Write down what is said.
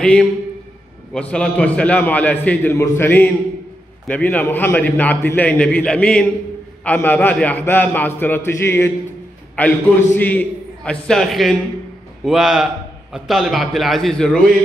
الرحيم، والصلاة والسلام على سيد المرسلين نبينا محمد بن عبد الله النبي الأمين. أما بعد يا أحباب، مع استراتيجية الكرسي الساخن والطالب عبد العزيز الرويلي.